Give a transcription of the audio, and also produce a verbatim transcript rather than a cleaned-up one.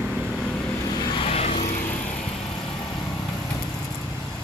(no speech)